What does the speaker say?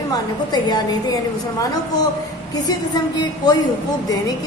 मानने को तैयार नहीं थे। यानी मुसलमानों को किसी किस्म के कोई हुकूक देने की।